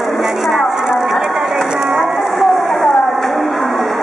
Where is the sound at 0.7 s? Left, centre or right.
Centre.